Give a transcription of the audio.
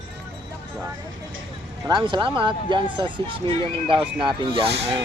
Yan. Maraming salamat dyan sa 6 million in the house natin dyan.